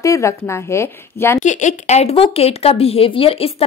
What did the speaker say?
रखना है, यानी कि एक एडवोकेट का बिहेवियर इस तरह।